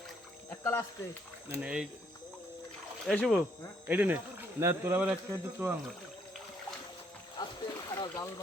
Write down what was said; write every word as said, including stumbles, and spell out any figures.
এককাল আসতে। না না, এই এই শুভ, এইটা নে। না, তোর আবার এক কেজি তো আমার। আস্তে খারাপ জাল।